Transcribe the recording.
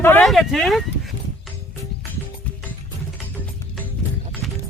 গেছিস?